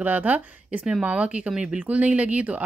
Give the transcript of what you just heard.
रहा था, इसमें मावा की कमी बिल्कुल नहीं लगी। तो।